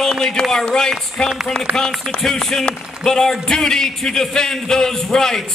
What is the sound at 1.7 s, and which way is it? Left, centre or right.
Speech, right.